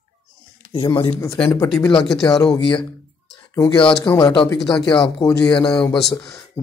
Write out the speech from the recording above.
ये हमारी फ्रंट पट्टी भी ला के तैयार हो गई है, क्योंकि आज का हमारा टॉपिक था कि आपको जो है ना बस।